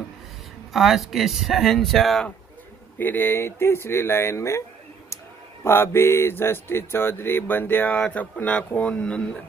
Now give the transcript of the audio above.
आज के शहंशाह। फिर यही तीसरी लाइन में भाभी, जस्टिस चौधरी, बंदे हाथ, अपना खून।